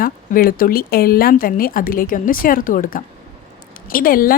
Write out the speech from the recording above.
വെളുത്തുള്ളി എല്ലാം തന്നെ അതിലേക്കൊന്ന് ചേർത്ത് കൊടുക്കാം. ഇതെല്ലാം.